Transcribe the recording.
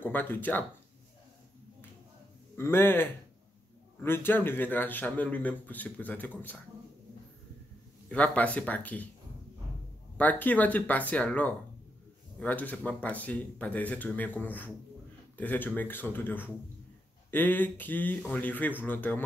Combattre le diable. Mais le diable ne viendra jamais lui-même pour se présenter comme ça. Il va passer par qui? Par qui va-t-il passer alors? Il va tout simplement passer par des êtres humains comme vous, des êtres humains qui sont autour de vous et qui ont livré volontairement.